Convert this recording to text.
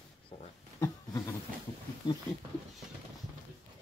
Sorry.